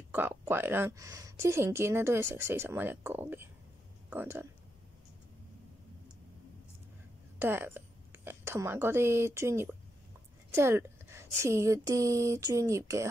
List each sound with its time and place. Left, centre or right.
0.1 s a woman's voice: centre
7.3 s a woman's voice: centre